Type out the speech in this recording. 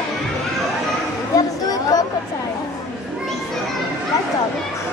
Ja, dat doe ik ook altijd. Let dan.